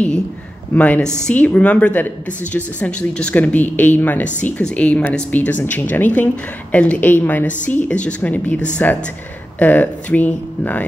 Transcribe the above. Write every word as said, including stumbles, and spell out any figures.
Minus C. Remember that this is just essentially just going to be A minus C, because A minus B doesn't change anything, and A minus C is just going to be the set uh, three, nine.